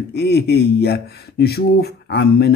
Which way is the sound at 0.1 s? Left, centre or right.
Left.